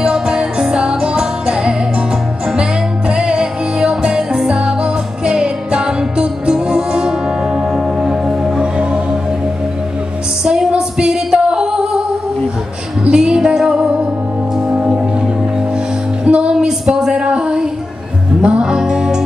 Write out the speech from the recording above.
Io pensavo a te, mentre io pensavo che tanto tu sei uno spirito libero, non mi sposerai mai.